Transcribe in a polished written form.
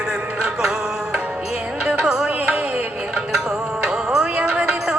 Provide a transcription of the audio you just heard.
ఎందుకో? ఎందుకో ఏ విందుకో ఎవరితో.